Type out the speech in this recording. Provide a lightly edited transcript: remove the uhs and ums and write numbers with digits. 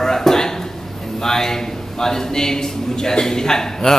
Ratnan, and my mother's name is Mujan Lihan.